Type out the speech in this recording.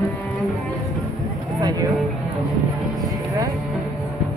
Is that you? Is that?